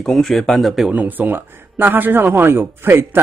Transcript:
工学班的被我弄松了。那他身上的话呢，有配带。